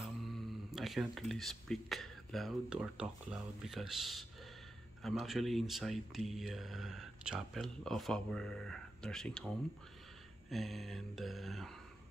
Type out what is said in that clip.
I cannot really speak loud or talk loud because I'm actually inside the chapel of our nursing home, and